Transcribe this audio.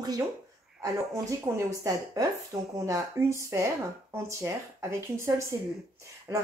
Embryon, alors on dit qu'on est au stade œuf, donc on a une sphère entière avec une seule cellule. Alors